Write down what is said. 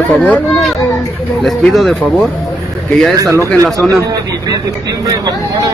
Por favor, les pido de favor que ya desalojen la zona.